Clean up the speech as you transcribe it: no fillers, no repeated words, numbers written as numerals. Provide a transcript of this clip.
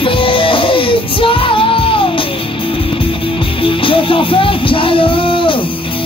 Putain, je t'en fais le cadeau.